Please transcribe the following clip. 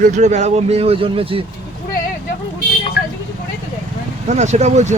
ঘুরে টুরে বেড়াবো, মেয়ে হয়ে জন্মেছি। ঘুরে যখন ঘুরতে যাই সাজুগুজু করেই তো যাই। না না, সেটা বলছি।